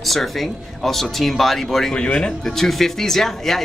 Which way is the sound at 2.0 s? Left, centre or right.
Centre.